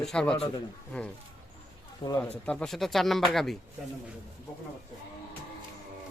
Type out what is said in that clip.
ষাঁড় বাছুর। হ্যাঁ, আচ্ছা, তারপর সেটা 4 নাম্বার গাভী। 4 নম্বর বকনা বাচ্চা।